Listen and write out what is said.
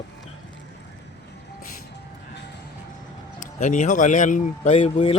ตอนนี้เขาก็แล่นไปบุรี